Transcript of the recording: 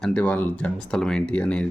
అంటే వాళ్ళ జన్మస్థలం ఏంటి అనేది.